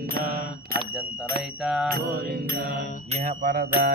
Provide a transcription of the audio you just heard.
ఆద్యంతరహిత ఇహ పరద.